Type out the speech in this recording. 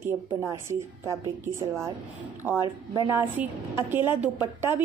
है बनारसी फैब्रिक की सलवार। और बनारसी अकेला दुपट्टा भी।